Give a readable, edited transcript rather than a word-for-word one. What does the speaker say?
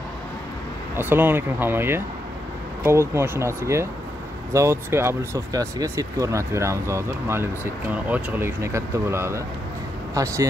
Assalomu alaykum hammaga. Cobalt mashinasiga заводской облицовка siga сетка o'rnatib beramiz hozir. Malibu сетка, mana ochiqligi shunday katta bo'ladi. Почти.